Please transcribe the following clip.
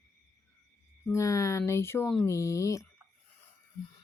งานในช่วงนี้